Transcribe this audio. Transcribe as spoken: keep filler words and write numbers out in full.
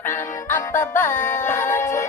From up above.